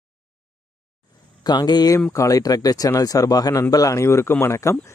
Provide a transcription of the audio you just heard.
காங்கேயம் காலை tractor channel சார்பாக நண்பர்கள் அனைவருக்கும் வணக்கம்.